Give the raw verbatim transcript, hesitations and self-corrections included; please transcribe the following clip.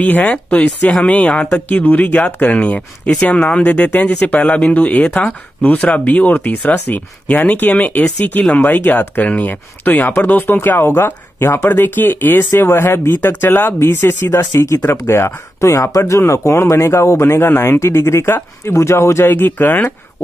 है तो इससे हमें यहाँ तक की दूरी ज्ञात करनी है। इसे हम नाम दे देते हैं, जैसे पहला बिंदु ए था, दूसरा बी और तीसरा सी, यानी कि हमें ए सी की लंबाई ज्ञात करनी है। तो यहाँ पर दोस्तों क्या होगा, यहाँ पर देखिए ए से वह बी तक चला, बी से सीधा सी की तरफ गया, तो यहाँ पर जो कोण बनेगा वो बनेगा नब्बे डिग्री का, भुजा हो जाएगी कर्ण।